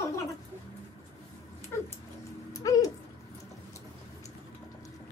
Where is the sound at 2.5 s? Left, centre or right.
Centre.